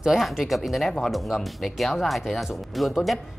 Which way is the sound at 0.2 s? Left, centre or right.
Centre.